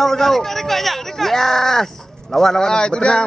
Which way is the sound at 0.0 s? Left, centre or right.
Centre.